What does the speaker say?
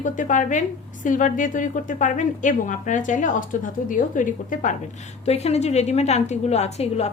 করতে পারবেন, সিলভার দিয়ে তৈরি করতে পারবেন এবং আপনারা চাইলে অষ্টধাতু দিয়েও তৈরি করতে পারবেন। তো এখানে যে রেডিমেড আংটিগুলো আছে এগুলো।